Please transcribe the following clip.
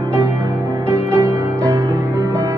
(no speech)